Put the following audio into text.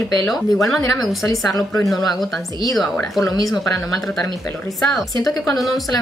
El pelo. De igual manera me gusta alisarlo, pero no lo hago tan seguido ahora. Por lo mismo, para no maltratar mi pelo rizado. Siento que cuando uno usa la